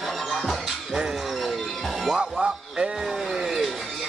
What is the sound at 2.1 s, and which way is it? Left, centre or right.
Music, centre.